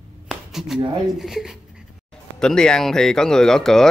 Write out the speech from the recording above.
Tính đi ăn thì có người gõ cửa.